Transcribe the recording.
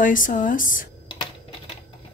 Soy sauce.